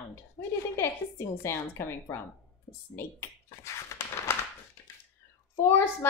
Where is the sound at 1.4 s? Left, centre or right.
Left.